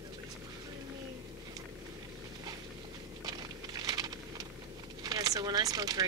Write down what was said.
Nobody's behind me. Yeah, so when I smoked